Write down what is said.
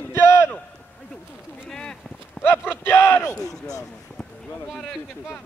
Pruteanu! Bă, Pruteanu!